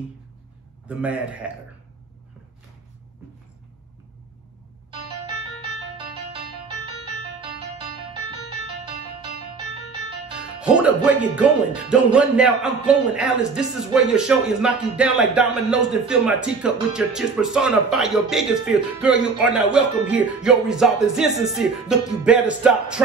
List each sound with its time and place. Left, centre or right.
0.8 s speech: centre
10.6 s speech: centre